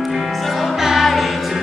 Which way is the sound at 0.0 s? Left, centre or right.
Centre.